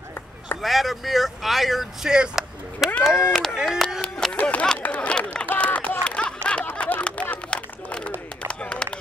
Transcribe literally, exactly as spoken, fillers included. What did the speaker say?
Vladimir Iron Chest Stone Hands.